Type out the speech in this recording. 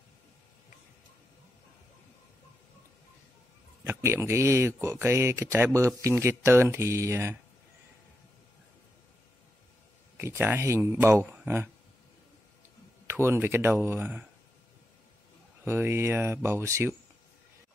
Đặc điểm của cái trái bơ Pinkerton thì cái trái hình bầu, thuôn về cái đầu hơi bầu xíu.